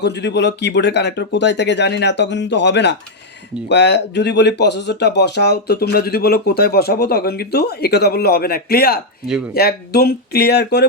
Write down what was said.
যদি বলো কিবোর্ডের কানেক্টর কোথায় থেকে জানি না, তখন কিন্তু হবে না। যদি বলি প্রসেসরটা বসাও, তো তোমরা যদি বলো কোথায় বসাবো, তখন কিন্তু একথা বললে হবে না। ক্লিয়ার? জি ভাই। একদম ক্লিয়ার করে।